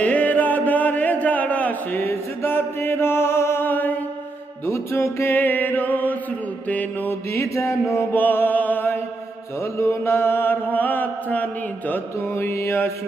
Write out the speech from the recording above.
আধারে যারা শেষ দাঁতে রয়, দু চোখের শ্রুতে নদী যেন বয়। চলো নার হাত ছানি যতই আসুক।